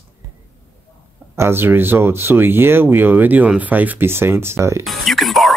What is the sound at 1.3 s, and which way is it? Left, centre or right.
Speech, right.